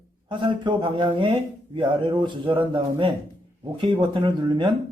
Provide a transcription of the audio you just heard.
화살표 방향에 위아래로 조절한 다음에 OK 버튼을 누르면.